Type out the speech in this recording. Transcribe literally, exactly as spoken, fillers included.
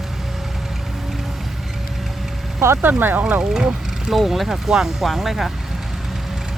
พอเอาต้นไม้ออกแล้วโอ้โล่งเลยค่ะ กว้างขวางเลยค่ะ